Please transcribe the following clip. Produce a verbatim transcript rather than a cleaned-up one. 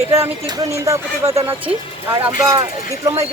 এটা আমি তীব্র নিন্দা ও প্রতিবাদ জানাচ্ছি। আর আমরা ডিপ্লোমা।